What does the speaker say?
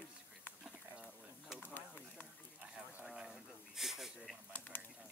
Or coke because it.